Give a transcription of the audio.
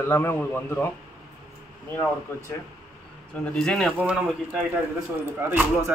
எல்லாமே உங்களுக்கு வந்துடும் மீனா ஒர்க் வச்சு. ஸோ இந்த டிசைன் எப்போவுமே நமக்கு ஹிட் ஆகிட்டே இருக்குது. ஸோ இதுக்காக இவ்வளோ.